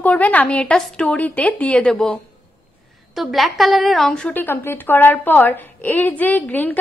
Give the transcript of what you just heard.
করবেন, আমি এটা স্টোরিতে দিয়ে দেব। তো ব্ল্যাক কালারের অংশটি কমপ্লিট করার পর এই যে গ্রিন